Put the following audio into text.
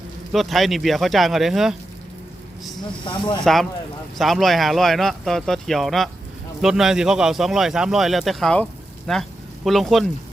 รถไถนี่เบียร์เขาจ้างเขาได้เหรอ 300 300 500เนาะต่อเที่ยวเนาะรถน้อยสิเขาก็เอา200 300แล้วแต่เขานะผู้ลงคน